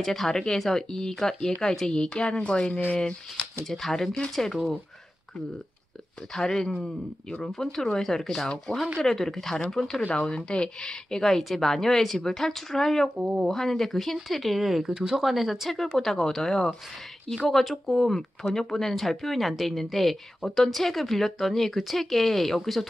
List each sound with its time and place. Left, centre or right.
0.0 s a woman's voice: centre; by 2.8 s left
3.6 s a woman's voice: centre
6.3 s a woman's voice: centre
8.7 s speech: left
9.0 s a woman's voice: centre
10.3 s a woman's voice: left; by 14.9 s centre
14.9 s speech: centre
15.2 s speech: centre